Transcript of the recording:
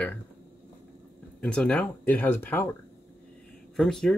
There. And so now it has power. From here,